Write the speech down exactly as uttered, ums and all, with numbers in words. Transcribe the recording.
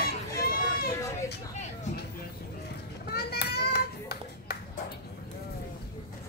Come on, Matt!